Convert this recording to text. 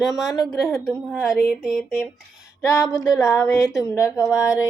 अनुग्रह तुम्हारे तेते। राम दुलावे तुम रखवारे।